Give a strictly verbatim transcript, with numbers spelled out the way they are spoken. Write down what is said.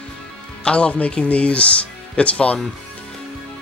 I love making these. It's fun.